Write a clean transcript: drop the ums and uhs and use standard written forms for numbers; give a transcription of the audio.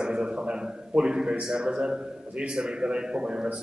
Hanem politikai szervezet, az észrevételeit komolyan veszük.